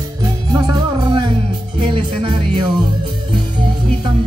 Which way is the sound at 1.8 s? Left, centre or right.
Centre.